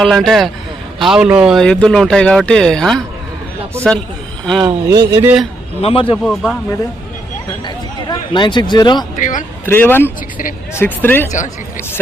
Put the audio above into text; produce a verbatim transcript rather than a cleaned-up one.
అంటే ఆవులు ఎద్దులు ఉంటాయి కాబట్టి ఆ? సార్ ఆ, ఏ- ఇది నంబర్ చెప్పు అబ్బా మీది. Nine six zero three one three one six three six three seven six three.